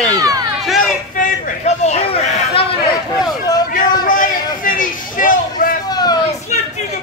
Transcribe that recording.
Two favorite. Come on. 7, 8. You're Riot City shill, ref. He slipped you the